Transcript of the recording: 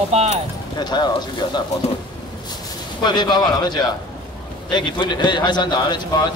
500。那台仔老师表，等破做。过尾包我人欲食，彼去推，彼海产档，一包。